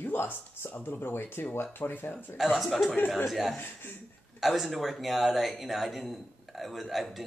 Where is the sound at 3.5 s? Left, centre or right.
Left.